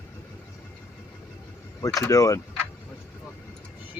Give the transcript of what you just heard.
What you doing? Bunch of fucking shit.